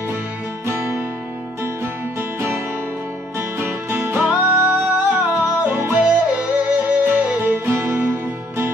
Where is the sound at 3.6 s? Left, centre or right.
Right.